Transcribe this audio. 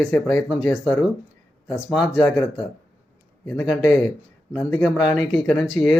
చేసే ప్రయత్నం చేస్తారు. తస్మాత్ జాగ్రత్త. ఎందుకంటే నందిగం రాణికి ఇక నుంచి ఏ